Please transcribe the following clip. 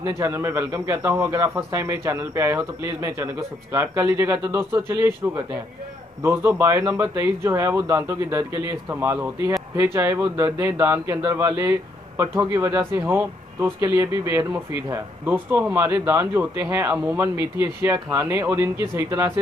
अपने चैनल में welcome कहता हूं। अगर आप फर्स्ट टाइम मेरे चैनल पे आए हो तो प्लीज़ मेरे चैनल को सब्सक्राइब कर लीजिएगा। तो दोस्तों चलिए शुरू करते हैं। दोस्तों बायो नंबर 23 जो है वो दांतों की दर्द के लिए इस्तेमाल होती है। फिर चाहे वो दर्दें दांत के अंदर वाले पट्ठों की वजह से हों तो उसके लिए भी बेहद मुफीद है। दोस्तों हमारे दांत जो होते हैं अमूमन मीठी अशिया खाने और इनकी सही तरह से।